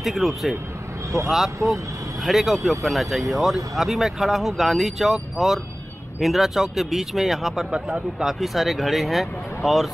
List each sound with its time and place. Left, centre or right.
0.0 s speech: centre
1.6 s speech: right
2.2 s speech: centre